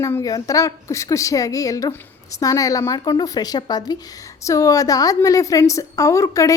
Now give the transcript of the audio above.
ನಮಗೆ ಒಂಥರ ಖುಷಿ ಖುಷಿಯಾಗಿ ಎಲ್ಲರೂ ಸ್ನಾನ ಎಲ್ಲ ಮಾಡಿಕೊಂಡು ಫ್ರೆಶ್ ಅಪ್ ಆದ್ವಿ. ಸೊ ಅದಾದಮೇಲೆ ಫ್ರೆಂಡ್ಸ್, ಅವ್ರ ಕಡೆ.